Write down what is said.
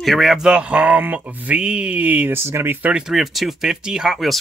Here we have the Humvee. This is going to be 33 of 250. Hot Wheels